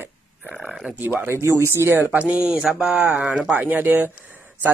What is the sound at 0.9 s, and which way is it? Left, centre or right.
Speech, right.